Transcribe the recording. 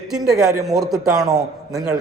തെറ്റിന്റെ കാര്യം ഓർത്തിട്ടാണോ നിങ്ങൾ?